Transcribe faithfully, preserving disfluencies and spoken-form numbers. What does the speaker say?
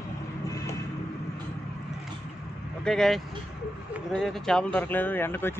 Okay guys, ఈరోజు అయితే చేపలు దొరకలేదు, ఎండకు వచ్చి.